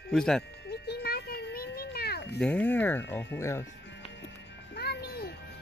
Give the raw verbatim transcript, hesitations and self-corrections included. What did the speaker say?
Who's that? Mickey Mouse and Minnie Mouse. There. Oh, who else? Mommy.